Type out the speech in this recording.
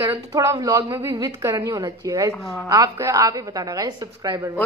करण, तो थोड़ा व्लॉग में भी विद करण ही होना चाहिए गाइस। हाँ। आपका आप ही बताना गाइस सब्सक्राइबर में।